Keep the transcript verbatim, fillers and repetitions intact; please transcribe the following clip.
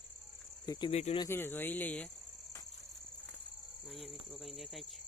ફીટી બીટું નથી ને, જોઈ લઈએ. અહીંયા મિત્રો કંઈ દેખાય છે.